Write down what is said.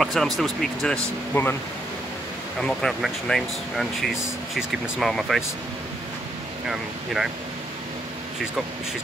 Like I said, I'm still speaking to this woman. I'm not going to mention names, and she's keeping a smile on my face. And you know, she's got